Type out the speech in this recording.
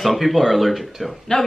Some people are allergic to. No,